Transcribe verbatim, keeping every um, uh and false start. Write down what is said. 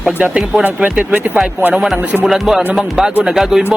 Pagdating po ng twenty twenty-five, kung ano man ang nasimulan mo, ano mang bago na gagawin mo,